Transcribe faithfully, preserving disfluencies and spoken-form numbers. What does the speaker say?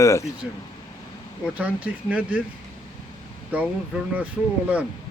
Evet. Bizim. Otantik nedir? Davul zurnası olan.